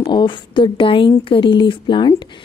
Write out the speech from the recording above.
Of the dying curry leaf plant.